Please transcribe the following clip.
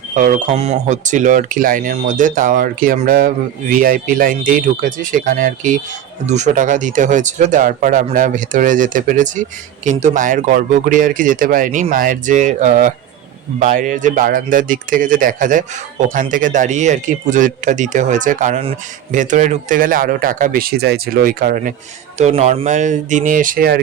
ওরকম হচ্ছিলো আর কি লাইনের মধ্যে। তাও আর কি আমরা ভিআইপি লাইন দিয়েই ঢুকেছি, সেখানে আর কি 200 টাকা দিতে হয়েছিল। দেওয়ার পর আমরা ভেতরে যেতে পেরেছি, কিন্তু মায়ের গর্ভগৃহে আর কি যেতে পারিনি। মায়ের যে বাইরের যে বারান্দার দিক থেকে যে দেখা যায়, ওখান থেকে দাঁড়িয়ে আর কি পুজোটা দিতে হয়েছে, কারণ ভেতরে ঢুকতে গেলে আরও টাকা বেশি চাইছিলো ওই কারণে। তো নর্মাল দিনে এসে আর।